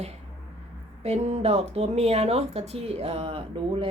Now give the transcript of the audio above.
เป็นดอกตัวเมียเนาะก็ที่ดูแล